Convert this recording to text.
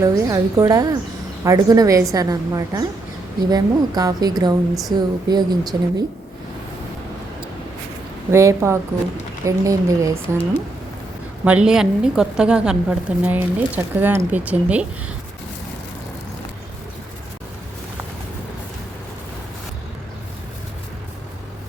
అవి కూడా అడుగున వేశాను అనమాట. ఇవేమో కాఫీ గ్రౌండ్స్ ఉపయోగించినవి. వేపాకు ఎండింది వేశాను. మళ్ళీ అన్నీ కొత్తగా కనపడుతున్నాయండి, చక్కగా అనిపించింది.